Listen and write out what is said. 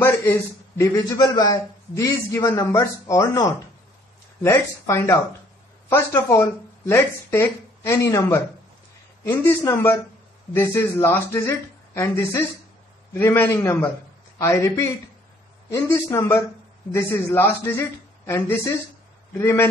Is divisible by these given numbers or not? Let's find out. First of all, let's take any number. In this number, this is last digit and this is remaining number. I repeat, in this number, this is last digit and this is remaining.